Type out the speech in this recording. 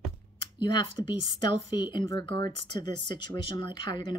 You have to be stealthy in regards to this situation, like how you're going to